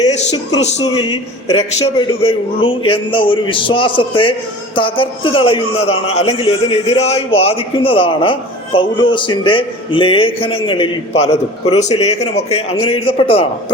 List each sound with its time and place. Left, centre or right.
0.9 s a man's voice: left